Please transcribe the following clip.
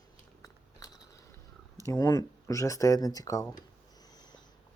Йому вже стає нецікаво.